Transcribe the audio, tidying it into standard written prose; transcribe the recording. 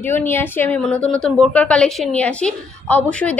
Video নিয়ে আসি, আমি নতুন নতুন বোরকার কালেকশন নিয়ে আসি, অবশ্যই।